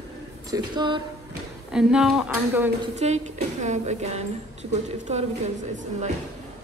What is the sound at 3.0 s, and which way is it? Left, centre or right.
Music, centre.